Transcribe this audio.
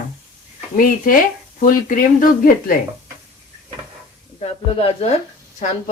मी इथे फुल क्रीम दूध घेतलंय. आता आपलं गाजर छान.